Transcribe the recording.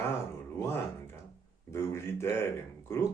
Karol Lwanga był liderem grupy.